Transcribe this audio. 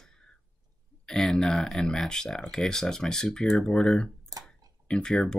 And match that. Okay, so that's my superior border, inferior